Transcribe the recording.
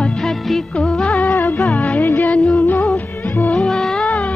কথাটি কোৱা বাৰ জানো মোক কোৱা।